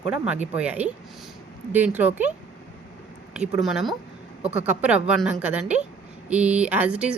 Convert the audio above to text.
కూడా మగ్గిపోయాయి. దీంట్లోకి ఇప్పుడు మనము ఒక కప్పు రవ్వ అన్నాం కదండి, ఈ as it is.